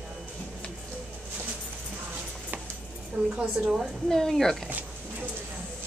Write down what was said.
Let me close the door? No, you're okay.